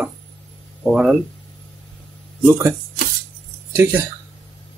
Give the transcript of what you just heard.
Overall look है, ठीक है।